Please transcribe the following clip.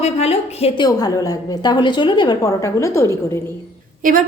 ভালো, খেতেও ভালো লাগবে। তাহলে চলুন এবার পরোটাগুলো তৈরি করে নিই। এবার।